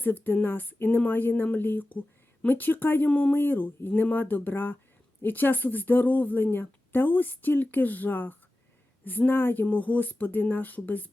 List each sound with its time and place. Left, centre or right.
0.0 s speech: left